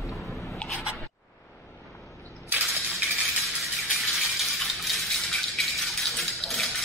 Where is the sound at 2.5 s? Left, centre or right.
Right.